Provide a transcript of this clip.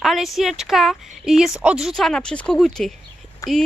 Ale sieczka jest odrzucana przez koguty. I